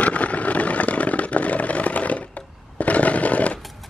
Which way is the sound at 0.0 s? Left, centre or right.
Left.